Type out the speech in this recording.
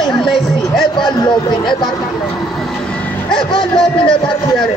In mercy, ever loving, ever caring. Ever loving, ever caring.